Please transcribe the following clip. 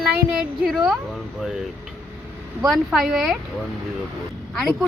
980 158 158 104. आणि.